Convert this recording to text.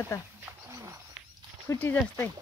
त खुट्टी जस्तै।